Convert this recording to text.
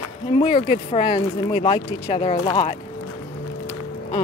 And we were good friends and we liked each other a lot.